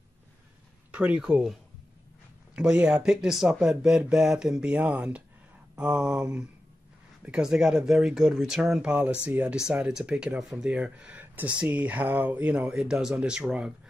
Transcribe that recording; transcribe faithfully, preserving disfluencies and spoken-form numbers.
Pretty cool. But yeah, I picked this up at Bed Bath and Beyond um, because they got a very good return policy. I decided to pick it up from there to see how, you know, it does on this rug.